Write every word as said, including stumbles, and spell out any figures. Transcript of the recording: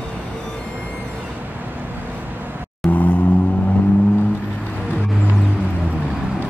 (no speech)